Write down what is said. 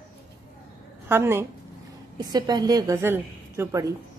हमने इससे पहले गज़ल जो पढ़ी।